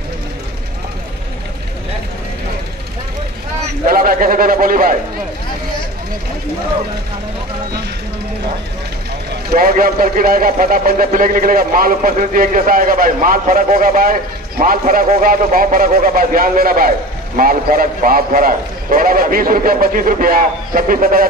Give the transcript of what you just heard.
चला भाई, कैसे देना बोली भाई? 100 ग्राम सर्किट आएगा, फटा पंजा पिलेग निकलेगा, माल ऊपर से नीचे एक जैसा आएगा भाई। माल फर्क होगा भाई, माल फर्क होगा तो भाव फर्क होगा भाई, ध्यान देना भाई। माल फर्क भाव फर्क। थोड़ा भाई 20 रुपया 25 रुपया 26 27।